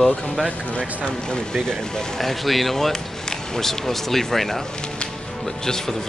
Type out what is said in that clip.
Welcome back. The next time it's gonna be bigger and better. Actually, you know what? We're supposed to leave right now, but just for the